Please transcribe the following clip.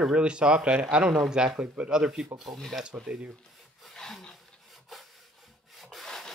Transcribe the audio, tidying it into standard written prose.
Or really soft. I don't know exactly, but other people told me that's what they do.